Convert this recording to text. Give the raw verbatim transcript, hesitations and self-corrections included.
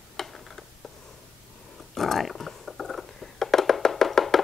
All right.